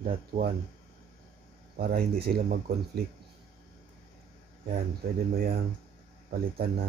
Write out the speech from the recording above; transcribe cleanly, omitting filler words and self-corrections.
.1 para hindi sila mag-conflict. Yan, pwede mo yang palitan na.